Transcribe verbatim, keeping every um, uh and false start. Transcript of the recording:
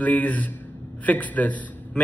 Please fix this.